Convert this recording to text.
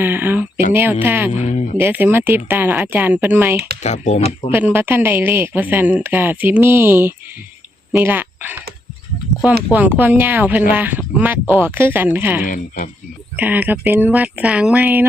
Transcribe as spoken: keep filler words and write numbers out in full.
เอาเป็นแนวทาง เดี๋ยวสิมาติดตามอาจารย์เพิ่นใหม่ ครับผม เพิ่นบ่ทันได้เลขว่าซั่นก็สิมีนี่ล่ะ ความกว้างความยาวเพิ่นว่ามักออกคือกันค่ะ แม่นครับ ค่ะก็เป็นวัดสร้างใหม่เนาะ